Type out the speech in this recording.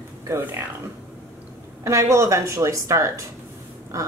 go down. And I will eventually start.